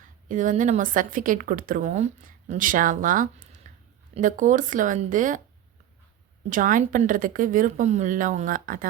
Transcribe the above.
இது வந்து நம்ம சர்டிஃபிகேட் கொடுத்துருவோம் இன்ஷா அல்லாஹ். இந்த கோர்ஸில் வந்து ஜாயின் பண்ணுறதுக்கு விருப்பம் உள்ளவங்க, அதாவது.